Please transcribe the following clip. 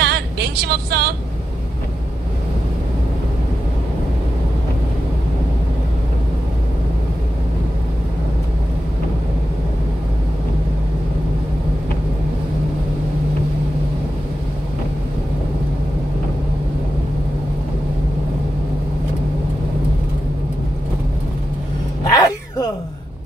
난 맹심 없어.